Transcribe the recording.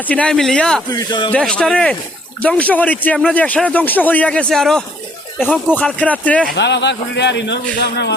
হাসিনায় মিলিয়া দেশটারে ধ্বংস করিচ্ছে, আমরা দেশটারে ধ্বংস করিয়া গেছে। আরো এখন কালকে রাত্রে হাজার হাজার কোটি টাকা ঋণের বোঝা আপনার।